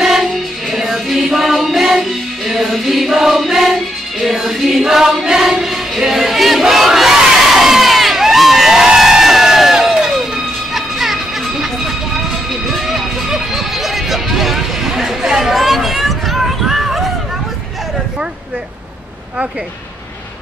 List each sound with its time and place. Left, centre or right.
0.0 s music: centre
8.9 s crowd: centre
10.0 s music: centre
12.6 s music: centre